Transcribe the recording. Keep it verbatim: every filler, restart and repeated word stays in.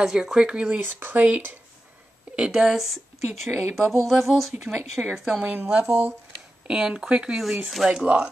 Has your quick release plate. It does feature a bubble level, so you can make sure you're filming level, and quick release leg lock.